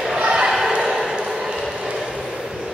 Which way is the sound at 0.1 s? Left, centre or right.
Centre.